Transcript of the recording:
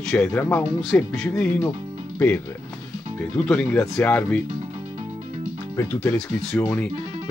Eccetera, ma un semplice videino per prima di tutto ringraziarvi per tutte le iscrizioni,